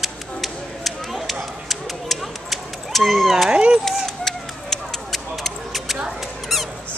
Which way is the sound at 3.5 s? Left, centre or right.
Right.